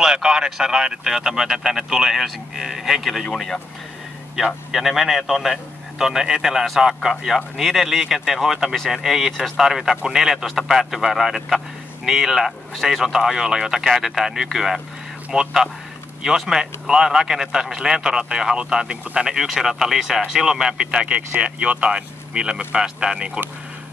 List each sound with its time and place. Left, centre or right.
0.0 s a man's voice: centre
4.4 s a man's voice: centre